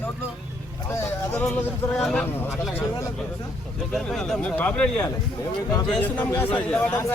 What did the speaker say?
Cooperate చేయాలి. చేస్తున్నాం కదా సార్, నిలబడ్డాం.